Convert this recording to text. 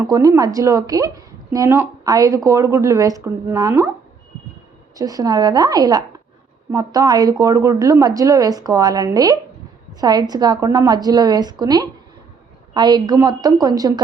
అనుకుని మధ్యలోకి నేను 5 కోడిగుడ్లు వేసుకుంటున్నాను. చూస్తున్నారు కదా, ఇలా మొత్తం 5 కోడిగుడ్లు మధ్యలో వేసుకోవాలండి, సైడ్స్ కాకుండా మధ్యలో వేసుకుని ఆ ఎగ్ మొత్తం కొంచెం.